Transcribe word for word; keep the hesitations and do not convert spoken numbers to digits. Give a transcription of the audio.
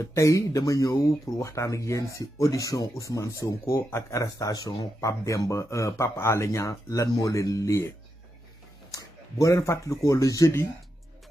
Tey dama ñëw pour waxtaan ak yéen ci audition Ousmane Sonko ak arrestation Pape Demba, Pape Alé Niang. Lan moo leen lié? Boo leen fàttalikoo, le jeudi.